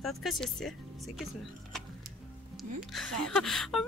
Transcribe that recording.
Saat kaç Asiye? 8 mi? Hı?